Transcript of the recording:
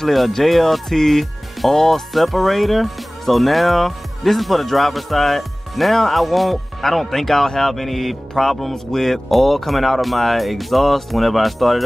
A JLT oil separator. So now this is for the driver's side. Now I don't think I'll have any problems with oil coming out of my exhaust whenever I start it.